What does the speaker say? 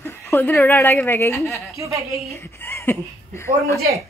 उधर उड़ा उड़ा के फेंकेगी। क्यों फेंकेगी? और मुझे।